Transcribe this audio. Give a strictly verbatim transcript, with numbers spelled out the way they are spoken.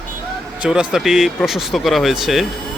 চৌরাস্তাটি প্রশস্ত করা হয়েছে।